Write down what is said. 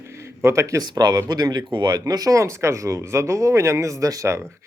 Отакі справи, будемо лікувати. Ну що вам скажу, задоволення не з дешевих.